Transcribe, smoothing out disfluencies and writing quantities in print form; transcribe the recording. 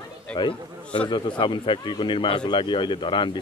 है। र जस्तो साबुन फ्याक्ट्रीको निर्माणको लागि अहिले धरान।